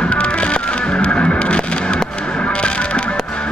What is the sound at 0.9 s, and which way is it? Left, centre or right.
Music, left.